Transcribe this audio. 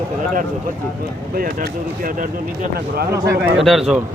1825 ભાઈ, 1800 રૂપિયા, 1800 નીચે ના કરો. 1800.